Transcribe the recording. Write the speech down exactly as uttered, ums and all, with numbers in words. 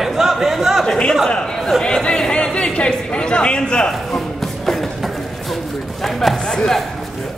Hands up, hands up. Hands up. Hands in, hands in, Casey. Hands up. Hands up. Back back, back back.